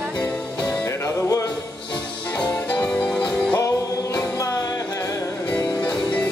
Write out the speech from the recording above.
In other words, hold my hand.